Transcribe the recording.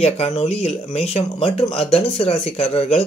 காணொலியில் மேஷம் மற்றும் தனுசு ராசிக்காரர்கள்.